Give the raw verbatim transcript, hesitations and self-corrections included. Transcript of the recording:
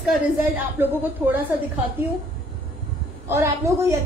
का रिजल्ट आप लोगों को थोड़ा सा दिखाती हूँ और आप लोगों को।